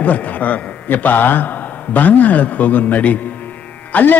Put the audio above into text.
ಬರ್ತಾಳ. ಯಪ್ಪ, ಬಾವಿ ಆಳಕ್ ಹೋಗು ನಡಿ ಅಲ್ಲೇ.